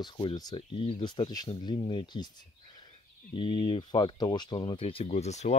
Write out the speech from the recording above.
Расходятся и достаточно длинные кисти. И факт того, что она на третий год зацвела,